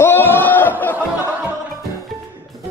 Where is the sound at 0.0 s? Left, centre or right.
Left.